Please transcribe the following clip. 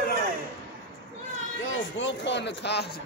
Yo, bro, calling the cops.